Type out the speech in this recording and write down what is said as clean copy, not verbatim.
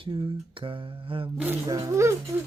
축하합니다.